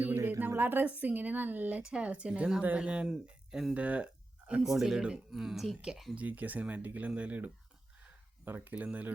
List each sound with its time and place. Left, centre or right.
0.0 s speech: right; by 3.8 s centre
3.8 s a sound: centre
4.6 s speech: centre
6.1 s speech: centre